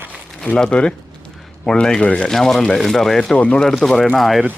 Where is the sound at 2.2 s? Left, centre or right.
Centre.